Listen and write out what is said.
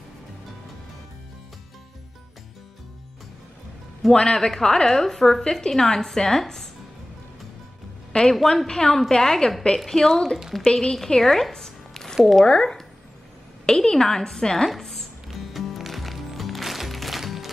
One avocado for 59 cents. A 1 pound bag of peeled baby carrots for 89 cents.